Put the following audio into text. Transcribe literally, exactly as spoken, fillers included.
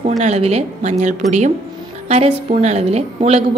Spoon അളവിൽ മഞ്ഞൾപ്പൊടിയും അര സ്പൂൺ അളവിൽ മുളക്.